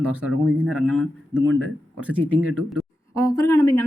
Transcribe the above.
സന്തോഷത്തോടെ കൂടി ഞാൻ ഇറങ്ങണം. ഇതും കൊണ്ട് കുറച്ച് ചീറ്റിങ് കേട്ടു. ഓഫർ കാണുമ്പോൾ ഇങ്ങനെ.